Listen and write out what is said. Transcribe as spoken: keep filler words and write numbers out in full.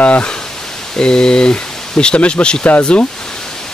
להשתמש בשיטה הזו.